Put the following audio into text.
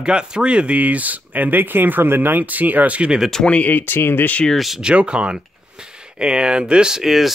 Got three of these, and they came from the 2018, this year's JoeCon. And this is